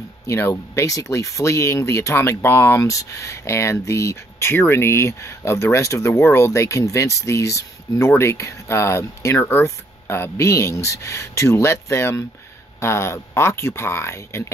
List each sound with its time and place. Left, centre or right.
0.3 s speech: left